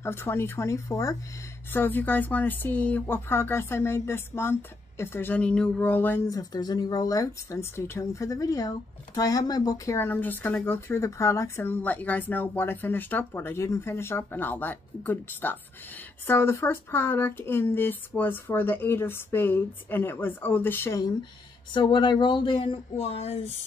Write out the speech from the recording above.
of 2024. So if you guys want to see what progress I made this month, if there's any new roll-ins, if there's any rollouts, then stay tuned for the video. So I have my book here and I'm just going to go through the products and let you guys know what I finished up, what I didn't finish up, and all that good stuff. So the first product in this was for the Eight of Spades, and it was Oh the Shame. So what I rolled in was